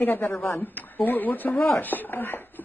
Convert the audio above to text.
Think I'd better run. Well, what's the rush?